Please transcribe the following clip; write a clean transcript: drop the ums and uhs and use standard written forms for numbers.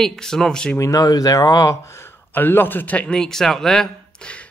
And obviously we know there are a lot of techniques out there.